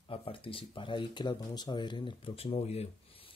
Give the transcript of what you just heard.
participar ahí, que las vamos a ver en el próximo video.